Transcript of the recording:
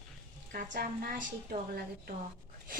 কাঁচা আম না সেই টক লাগে, টক।